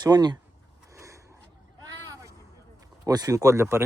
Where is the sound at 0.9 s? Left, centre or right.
Right.